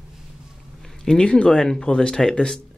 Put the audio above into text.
And you can go ahead and pull this tight. This